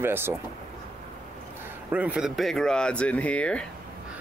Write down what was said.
Vessel. Room for the big rods in here.